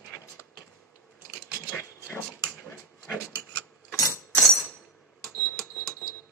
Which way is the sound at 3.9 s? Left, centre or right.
Left.